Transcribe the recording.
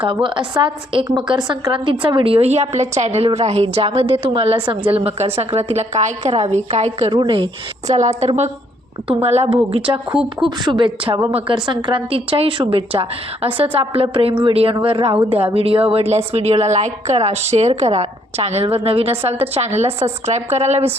व असाच एक मकर संक्रांतीचा व्हिडिओही आपल्या चॅनलवर आहे, ज्यामध्ये तुम्हाला समजेल मकर संक्रांतीला काय करावे, काय करू नये. चला तर मग, तुम्हाला भोगीच्या खूप खूप शुभेच्छा व मकर संक्रांतीच्याही शुभेच्छा. असंच आपलं प्रेम व्हिडिओंवर राहू द्या. व्हिडिओ आवडल्यास व्हिडिओला लाईक करा, शेअर करा. चॅनलवर नवीन असाल तर चॅनलला सबस्क्राईब करायला विसरू.